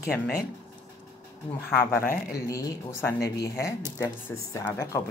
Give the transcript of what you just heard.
نكمل المحاضرة اللي وصلنا بيها بالدرس السابق أو.